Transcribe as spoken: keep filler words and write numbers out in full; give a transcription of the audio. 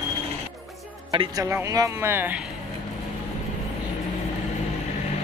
गाड़ी चलाऊंगा मैं।